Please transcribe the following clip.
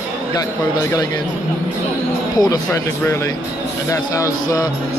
Gakpo there getting in. Poor defending, really. And that's how.